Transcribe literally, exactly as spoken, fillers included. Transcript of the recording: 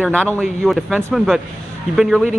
Not only are you a defenseman, but you've been your leading